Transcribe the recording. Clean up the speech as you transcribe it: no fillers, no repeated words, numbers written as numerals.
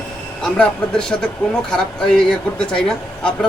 আমরা আপনাদের সাথে কোনো খারাপ ইয়ে করতে চাই না। আপনারা।